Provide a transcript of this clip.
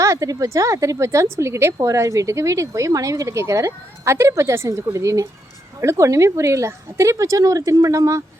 அத்திரிப்பச்சா அத்திரிப்பச்சான்னு சொல்லிக்கிட்டே போகிறாரு வீட்டுக்கு. வீட்டுக்கு போய் மனைவி கிட்ட கேட்குறாரு, அத்திரிப்பச்சா செஞ்சு கொடுடின்னு. அவளுக்கு ஒன்றுமே புரியல, அத்திரிப்பச்சான்னு ஒரு தின்பண்டமா?